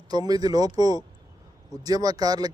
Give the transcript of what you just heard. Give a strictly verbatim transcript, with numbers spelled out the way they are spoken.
తొమ్మిది లోపు ఉద్యమకారులకి.